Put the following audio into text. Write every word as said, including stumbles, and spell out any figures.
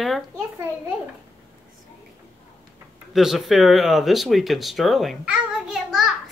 Yes, I did. There's a fair uh, this week in Sterling. I will get lost.